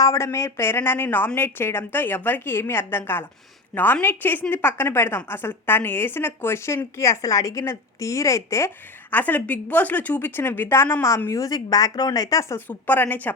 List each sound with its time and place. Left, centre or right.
0.0 s a woman's voice: left
9.1 s a woman's voice: left
11.3 s speech: left
12.5 s a woman's voice: left